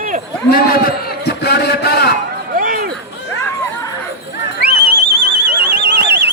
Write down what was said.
12 కాడి కట్టాలా?